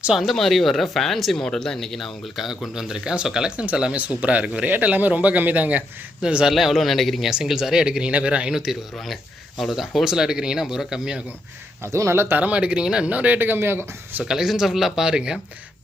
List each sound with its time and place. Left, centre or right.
0.1 s speech: centre; by 5.8 s right
6.4 s speech: centre
7.3 s speech: centre
8.5 s speech: centre
11.8 s speech: right
12.4 s speech: right
13.1 s speech: right
13.5 s speech: right
14.3 s speech: centre